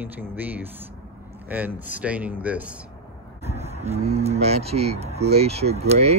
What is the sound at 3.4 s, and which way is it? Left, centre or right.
Speech, right.